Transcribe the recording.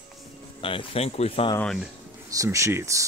I think we found some sheets.